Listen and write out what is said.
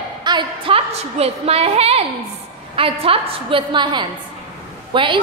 I touch with my hands. I touch with my hands. Where is